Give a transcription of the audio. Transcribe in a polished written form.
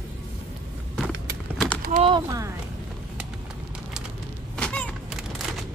Oh my.